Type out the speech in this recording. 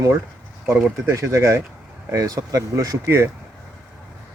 Mould. পরবর্তীতে সে জায়গায় ছত্রাকগুলো শুকিয়ে।